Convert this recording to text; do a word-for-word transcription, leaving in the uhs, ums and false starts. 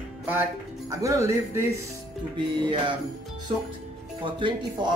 But I'm gonna leave this to be um, soaked for twenty-four